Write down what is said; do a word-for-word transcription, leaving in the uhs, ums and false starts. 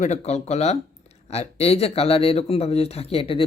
এটা কলকলা। আর এই যে কালার এরকমভাবে যদি থাকে, এটা দিয়ে।